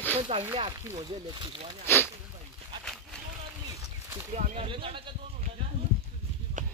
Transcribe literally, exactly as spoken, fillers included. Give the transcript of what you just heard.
पण चांगली आजची वजेल. तिकडे आम्ही.